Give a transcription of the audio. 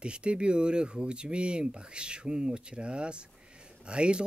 Тэгэхдээ би өөрөө хөгжмийн багш хүн учраас аялгау.